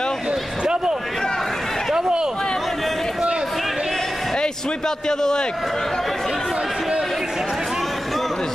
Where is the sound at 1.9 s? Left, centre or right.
Right.